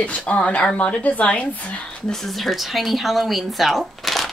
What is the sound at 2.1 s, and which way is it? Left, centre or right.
Speech, centre.